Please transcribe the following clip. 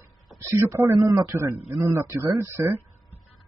Si je prends les nombres naturels, c'est